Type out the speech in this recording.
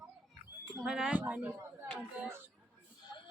হয় নাই? হয়নি। 50।